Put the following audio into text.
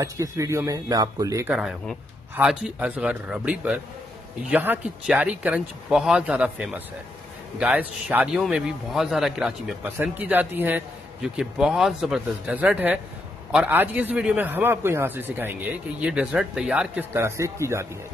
आज की इस वीडियो में मैं आपको लेकर आया हूँ हाजी असगर रबड़ी पर। यहाँ की चेरी क्रंच बहुत ज़्यादा फेमस है गाइस, शादियों में भी बहुत ज़्यादा कराची में पसंद की जाती है, जो कि बहुत ज़बरदस्त डेजर्ट है। और आज की इस वीडियो में हम आपको यहाँ से सिखाएंगे कि ये डेजर्ट तैयार किस तरह से की जाती है।